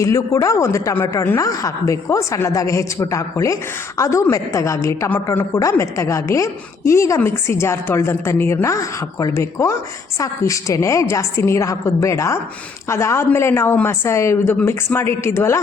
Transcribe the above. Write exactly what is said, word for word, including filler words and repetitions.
ಇಲ್ಲೂ ಕೂಡ ಒಂದು ಟೊಮೆಟೊ ಹಣ್ಣನ್ನ ಹಾಕಬೇಕು. ಸಣ್ಣದಾಗಿ ಹೆಚ್ಚಿಬಿಟ್ಟು ಹಾಕ್ಕೊಳ್ಳಿ. ಅದು ಮೆತ್ತಗಾಗಲಿ, ಟೊಮೆಟೊ ಹಣ್ಣು ಕೂಡ ಮೆತ್ತಗಾಗಲಿ. ಈಗ ಮಿಕ್ಸಿ ಜಾರ್ ತೊಳೆದಂಥ ನೀರನ್ನ ಹಾಕ್ಕೊಳ್ಬೇಕು. ಸಾಕು, ಇಷ್ಟೇ, ಜಾಸ್ತಿ ನೀರು ಹಾಕೋದು ಬೇಡ. ಅದಾದಮೇಲೆ ನಾವು ಮಸ ಇದು ಮಿಕ್ಸ್ ಮಾಡಿ ಇಟ್ಟಿದ್ವಲ್ಲ.